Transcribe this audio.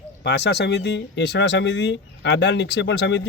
ભાષા સમિતિ, એષણા સમિતિ, આદાન નિક્ષેપણ સમિતિ.